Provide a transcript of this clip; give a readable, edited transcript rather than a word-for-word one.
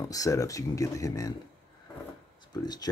Setups you can get him in. Let's put his